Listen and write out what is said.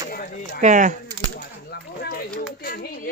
แก